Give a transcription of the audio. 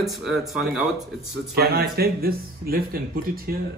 It's falling out. It's fine. Can I take this lift and put it here?